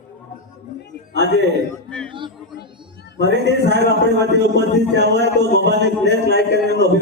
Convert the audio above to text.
આજે ફરીથી સાહેબ આપણી વચ્ચે ઉપસ્થિત થયા હોય તો મોબાઈલની ફ્લેશ લાઈટ કરીને એમનું.